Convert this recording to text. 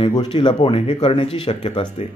गोष्टी लपवणे हे करण्याची शक्यता असते.